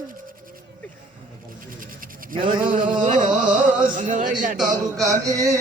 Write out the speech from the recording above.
તાલુકાની.